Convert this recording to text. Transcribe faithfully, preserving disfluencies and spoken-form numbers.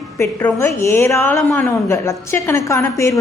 பெற்றவங்க ஏராளமானவங்க, லட்சக்கணக்கான பேர்.